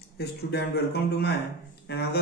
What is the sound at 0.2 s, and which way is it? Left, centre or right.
Speech, left.